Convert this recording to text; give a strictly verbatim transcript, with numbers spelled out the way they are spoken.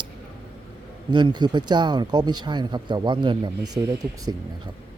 เงินคือพระเจ้าก็ไม่ใช่นะครับ แต่ว่าเงินน่ะมันซื้อได้ทุกสิ่งนะครับ